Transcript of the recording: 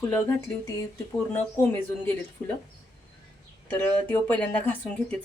फुलं घातली होती ती पूर्ण कोमेजून गेलीत फुलं, तर ते पहिल्यांदा घासून घेते.